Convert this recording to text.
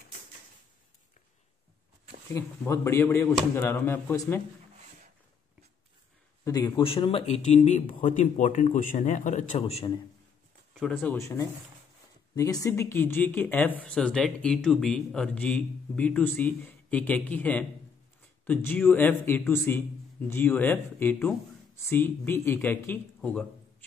ठीक है, बहुत बढ़िया बढ़िया क्वेश्चन करा रहा हूँ मैं आपको इसमें। तो देखिए क्वेश्चन नंबर 18 भी बहुत ही इंपॉर्टेंट क्वेश्चन है और अच्छा क्वेश्चन है, छोटा सा क्वेश्चन है। देखिए सिद्ध कीजिए कि F such that A to B और G B to C एकाकी है, तो G O F A to C, G O F A to C भी एकाकी होगा।